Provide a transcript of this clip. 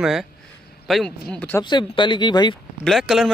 में है भाई। सबसे पहले की भाई ब्लैक कलर में।